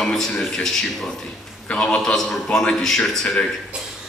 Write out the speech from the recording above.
Էլ քեզ չի պատի։ Կհավատաս, որ բանը գիշեր ցերեկ։